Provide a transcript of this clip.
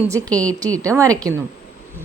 Inch കയറ്റിയിട്ട് വരയ്ക്കുന്നു.